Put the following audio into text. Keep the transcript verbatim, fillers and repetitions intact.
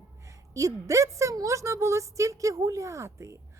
І де це можна було стільки гуляти?